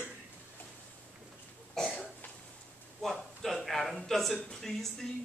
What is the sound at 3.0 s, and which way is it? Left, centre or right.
A man's voice, centre.